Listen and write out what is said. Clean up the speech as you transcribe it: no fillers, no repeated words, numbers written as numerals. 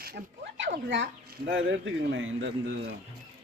இந்த இதை எடுத்துக்கோங்கண்ணே. இந்த இந்த.